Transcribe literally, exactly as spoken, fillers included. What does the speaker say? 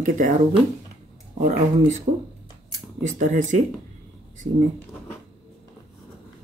के तैयार हो गई। और अब हम इसको इस तरह से इसी में।